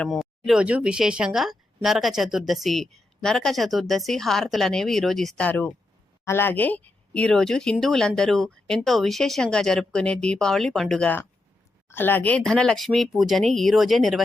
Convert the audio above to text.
ఈరోజు విశేషంగా నరక చతుర్దశి. నరక చతుర్దశి హారతులు అనేవి ఈరోజు ఇస్తారు. అలాగే ఈరోజు హిందువులందరూ ఎంతో విశేషంగా జరుపుకునే దీపావళి పండుగ. అలాగే ధనలక్ష్మి పూజని ఈరోజే.